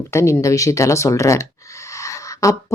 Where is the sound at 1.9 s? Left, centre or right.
Left.